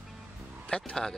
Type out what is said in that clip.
That target.